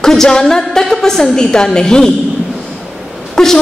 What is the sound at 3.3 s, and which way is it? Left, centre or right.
Speech, centre.